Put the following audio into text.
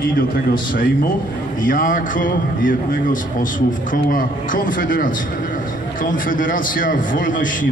Do tego Sejmu jako jednego z posłów koła Konfederacja. Konfederacja Wolności.